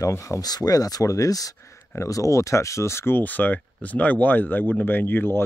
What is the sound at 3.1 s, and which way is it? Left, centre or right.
Speech, left.